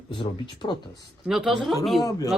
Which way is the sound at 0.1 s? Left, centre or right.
Centre.